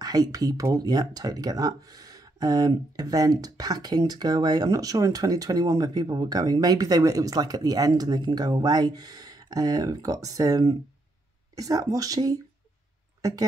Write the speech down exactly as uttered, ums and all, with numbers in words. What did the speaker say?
Hate people. Yeah, totally get that. Um, event, packing to go away. I'm not sure in twenty twenty-one where people were going. Maybe they were, it was like at the end and they can go away. Uh, we've got some, is that washi? Again?